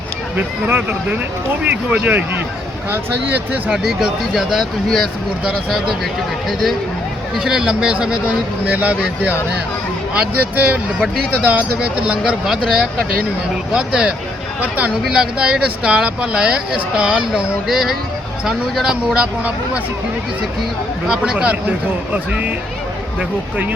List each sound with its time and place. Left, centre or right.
0.3 s speech: right
3.7 s speech: centre
6.5 s speech: centre; by 9.0 s right
10.2 s speech: right
21.1 s speech: centre